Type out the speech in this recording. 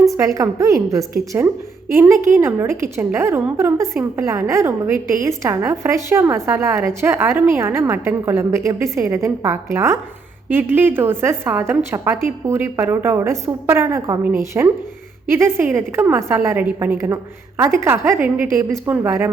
Welcome to Indu's kitchen. இன்றைக்கி நம்மளோட கிச்சனில் ரொம்ப ரொம்ப சிம்பிளான ரொம்பவே டேஸ்டான ஃப்ரெஷ்ஷாக மசாலா அரைச்ச அருமையான மட்டன் குழம்பு எப்படி செய்கிறதுன்னு பார்க்கலாம். இட்லி, தோசை, சாதம், சப்பாத்தி, பூரி, பரோட்டாவோட சூப்பரான காம்பினேஷன். இதை செய்கிறதுக்கு மசாலா ரெடி பண்ணிக்கணும். அதுக்காக 2 டேபிள் ஸ்பூன் வர